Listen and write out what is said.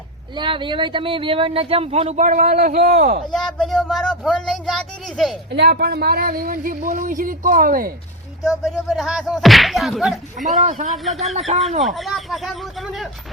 એટલે આ વેવાઈ, તમે વેવણ ને ચમ ફોન ઉપાડવા આલો છો? અલ્યા, બલ્યો મારો ફોન લઈને જાતી રહી છે. એટલે આ પણ મારા વેવણ થી બોલવું છે કો હવે. ઈ તો બરોબર. હા, શું છે? અલ્યા, પણ અમારો સાટલો ચાલ લખાવાનો. અલ્યા, પાછા હું તમને.